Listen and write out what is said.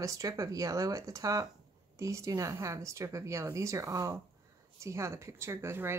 A strip of yellow at the top. These do not have a strip of yellow. These are all, see how the picture goes right